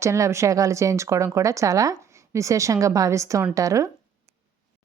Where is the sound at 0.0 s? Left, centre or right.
Right.